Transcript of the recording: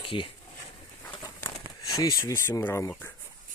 6-8 рамок.